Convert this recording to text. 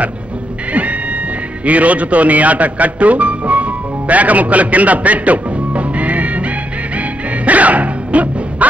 ఈ రోజుతో నీ ఆట కట్టు, పేక ముక్కలు కింద పెట్టు.